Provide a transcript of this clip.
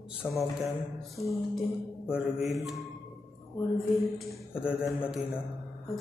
Some of them were revealed other than Medina.